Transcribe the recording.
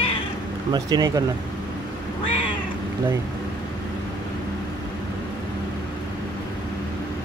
मस्ती नहीं करना। नहीं।